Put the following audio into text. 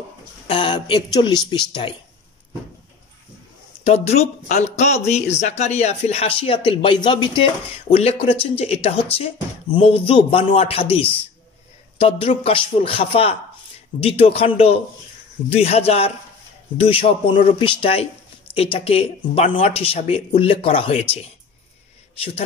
41 পৃষ্ঠায়। তদ্রূপ আল কাযী জাকারিয়া ফিল হাশিয়াতিল বাইদাবিতে উল্লেখ করেছেন যে এটা হচ্ছে মৌদু বানোয়াট হাদিস। তদ্রূপ কাশফুল খাফা দ্বিতীয় খণ্ড 2215 পৃষ্ঠায় এটাকে বানোয়াট হিসাবে উল্লেখ করা হয়েছে। সুতরাং।